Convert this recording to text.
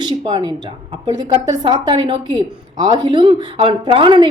தூஷிப்பான் என்றான். அப்பொழுது கர்த்தர் சாத்தானை நோக்கி, ஆகிலும் அவன் பிராணனை